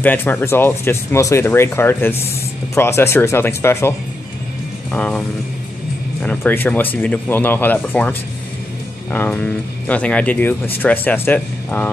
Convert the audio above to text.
Benchmark results, just mostly the RAID card because the processor is nothing special. And I'm pretty sure most of you will know how that performs. The only thing I did do was stress test it.